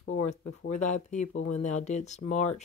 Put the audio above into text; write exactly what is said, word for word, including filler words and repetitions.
Forth before thy people when thou didst march.